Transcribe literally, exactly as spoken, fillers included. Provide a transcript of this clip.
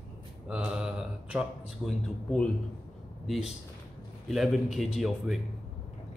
Uh, truck is going to pull this eleven kilograms of weight.